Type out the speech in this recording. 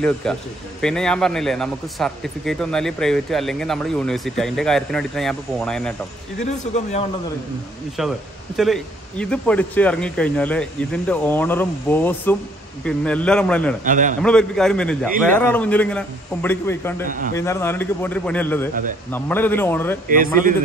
വെക്കുക. പിന്നെ ഞാൻ പറഞ്ഞില്ലേ, നമുക്ക് സർട്ടിഫിക്കറ്റ് ഒന്നാലും പ്രൈവറ്റ് അല്ലെങ്കിൽ നമ്മൾ യൂണിവേഴ്സിറ്റി, അതിന്റെ കാര്യത്തിന് വേണ്ടിയിട്ടാണ് ഞാൻ ഇപ്പോൾ പോണേ കേട്ടോ. ഇതിന് സുഖം ഞാൻ കൊണ്ടെന്ന് നിഷാദ് വെച്ചാല് ഇത് പഠിച്ച് ഇറങ്ങിക്കഴിഞ്ഞാല് ഇതിന്റെ ഓണറും ബോസും പിന്നെ എല്ലാവരും നമ്മൾ തന്നെയാണ്. നമ്മൾ പേർക്ക് കാര്യം വരുന്നില്ല. വേറെ ആളെ മുന്നിൽ ഇങ്ങനെ 9 മണിക്ക് പോയിക്കാണ്ട് വൈകുന്നേരം 4 മണിക്ക് പോകേണ്ട ഒരു പണിയല്ലത്. നമ്മളെ ഇതിന് ഓണർ, നമ്മളതിന്റെ.